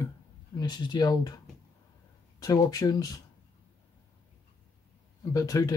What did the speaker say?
And this is the old. Two options, but two